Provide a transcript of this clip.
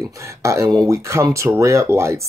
And when we come to red lights,